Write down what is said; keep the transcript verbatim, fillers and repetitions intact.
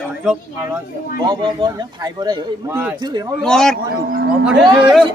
จบห้าร้อย บ่บ่บ่ยังขายบ่ได้เฮ้ยมันถือชื่อเขา รอด บ่ได้ถือ.